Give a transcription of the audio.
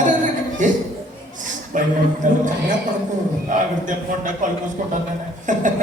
ఏ? భయం. నువ్వు కంగారు పడకు. ఆవిడ తెప్పకుండా కళ్ళు మూసుకుంటాను నేను.